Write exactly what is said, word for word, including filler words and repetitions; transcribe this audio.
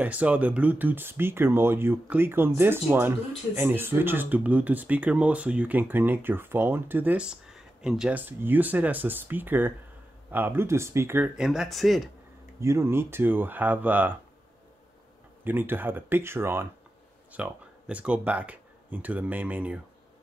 I saw the Bluetooth speaker mode. You click on this one and it switches mode. to Bluetooth speaker mode, so you can connect your phone to this and just use it as a speaker, uh, Bluetooth speaker, and that's it. You don't need to have a, you need to have a picture on. So let's go back into the main menu.